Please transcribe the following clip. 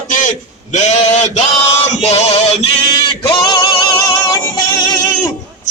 Не дамо нікому.